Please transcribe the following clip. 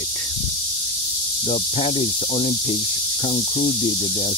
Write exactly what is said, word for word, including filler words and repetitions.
The Paris Olympics concluded their.